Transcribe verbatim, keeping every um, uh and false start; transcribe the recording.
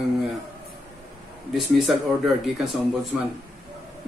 uh, dismissal order gikan sa ombudsman.